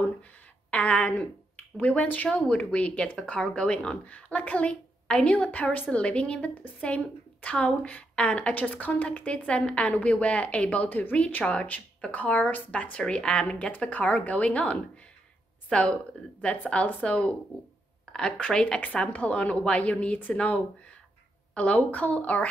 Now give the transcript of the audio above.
And we weren't sure would we get the car going on. Luckily, I knew a person living in the same town and I just contacted them and we were able to recharge the car's battery and get the car going on. So that's also a great example on why you need to know a local or